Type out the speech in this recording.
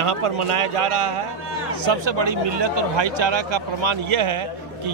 यहाँ पर मनाया जा रहा है। सबसे बड़ी मिल्लत और भाईचारा का प्रमाण यह है कि।